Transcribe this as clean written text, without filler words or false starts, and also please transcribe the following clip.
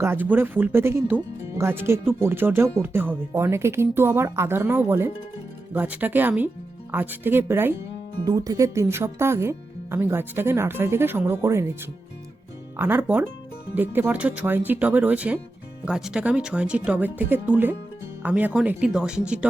গাছ ভরে ফুল পেতে কিন্তু গাছকে একটু পরিচর্যাও করতে হবে। অনেকে কিন্তু আবার আদারনাও বলে। গাছটাকে আমি আজ থেকে প্রায় 2 থেকে 3 সপ্তাহ আগে আমি গাছটাকে নার্সারি থেকে সংগ্রহ করে এনেছি। আনার পর দেখতে পারছো 6 ইঞ্চির টবে রয়েছে। গাছটাকে আমি 6 ইঞ্চির টবের থেকে তুলে আমি এখন একটি 10 ইঞ্চির টবে।